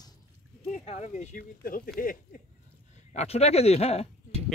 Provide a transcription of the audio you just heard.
আর বেশি বলতে হবে। 800 টাকা কেজি। হ্যাঁ।